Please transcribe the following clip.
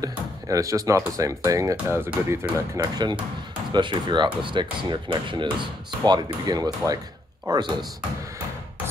And it's just not the same thing as a good Ethernet connection, especially if you're out in the sticks and your connection is spotty to begin with, like ours is.